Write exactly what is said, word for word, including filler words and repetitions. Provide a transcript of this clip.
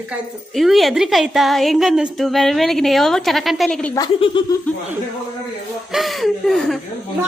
ಇವು ಎದ್ರಿಕಾಯ್ತಾ? ಹೆಂಗ ಅನ್ನಿಸ್ತು ಬೆಳ ಬೆಳಗಿನ? ಯಾವಾಗ ಚೆನ್ನಾಗಿ ಕಾಣ್ತಾ ಇಲ್ಲ ಈ ಕಡೆಗೆ ಬಾ.